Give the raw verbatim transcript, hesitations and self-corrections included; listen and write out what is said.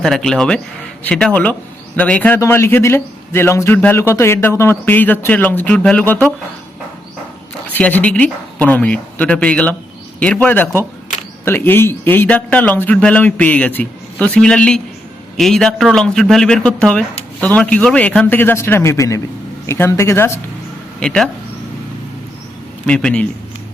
রাখলে হবে। সেটা হলো, দেখো, এখানে তোমরা লিখে দিলে যে লংজিটিউড ভ্যালু কত এর। দেখো, তোমরা পেয়েই যাচ্ছ এর লংজিটিউড ভ্যালু কত, ছিয়াশি ডিগ্রি পনেরো মিনিট। তো এটা পেয়ে গেলাম। এরপরে দেখো, তাহলে এই এই দাগটার লংজিটিউড ভ্যালু আমি পেয়ে গেছি। তো সিমিলারলি এই দাগটারও লংজিটিউড ভ্যালু বের করতে হবে। তো তোমরা কী করবে? এখান থেকে জাস্ট এটা মেপে নেবে। এখান থেকে জাস্ট এটা মেপে নিলে।